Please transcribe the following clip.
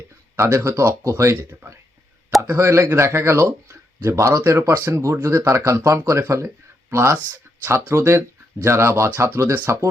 তাদের হয়তো ঐক্য হয়ে যেতে পারে। তাতে হয়ে দেখা গেল যে 12-13% ভোট যদি তারা কনফার্ম করে ফেলে, প্লাস ছাত্রদের যারা বা ছাত্রদের সাপোর্ট।